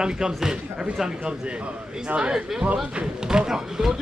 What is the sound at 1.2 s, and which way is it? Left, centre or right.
Speech, right.